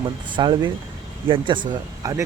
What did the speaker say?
साळवे यांच्यासह अनेक.